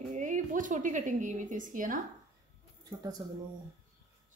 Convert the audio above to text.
ये बहुत छोटी कटिंग की हुई थी इसकी, है ना? छोटा सा बनेगा।